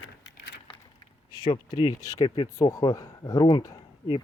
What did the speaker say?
Щоб трішки підсох ґрунт і.